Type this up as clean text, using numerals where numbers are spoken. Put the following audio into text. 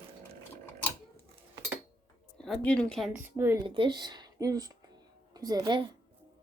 Radyonun kendisi böyledir. Görüşmek üzere.